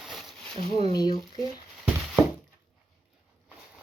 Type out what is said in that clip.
Гомілки.